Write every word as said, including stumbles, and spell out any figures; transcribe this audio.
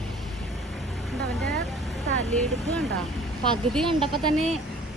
കണ്ടോ, അവന്റെ തലയെടുപ്പ് കണ്ടോ? പകുതി കണ്ടപ്പോ തന്നെ.